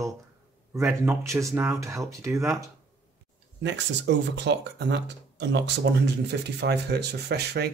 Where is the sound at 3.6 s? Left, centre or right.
Right.